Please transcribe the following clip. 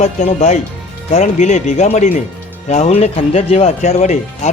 તેનો ભાઈ કરણ ભીલે ભેગા મળીને રાહુલને ખંજર જેવા હથિયાર વડે.